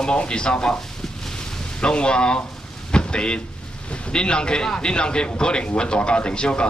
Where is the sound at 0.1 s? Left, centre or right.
Left.